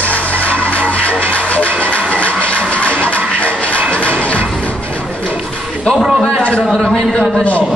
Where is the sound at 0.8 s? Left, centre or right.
Left.